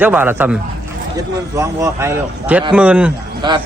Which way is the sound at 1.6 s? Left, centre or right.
Centre.